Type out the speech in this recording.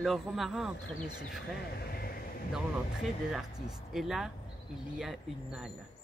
Alors Romarin entraînait ses frères dans l'entrée des artistes. Et là, il y a une malle.